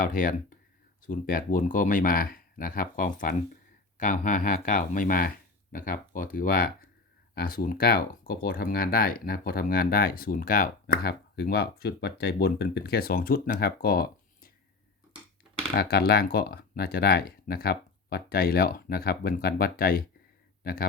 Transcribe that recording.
แทน 08 บนก็ไม่มานะครับ ความฝัน 9559 ไม่มานะครับ ก็ถือว่า09 ก็พอทำงานได้นะพอทำงานได้ 09 นะครับ ถึงว่าชุดปัจจัยบนเป็นแค่ 2 ชุดนะครับ ก็ ถ้าการล่างก็น่าจะได้นะครับ วัดใจแล้วนะครับเป็นการวัดใจ นะครับ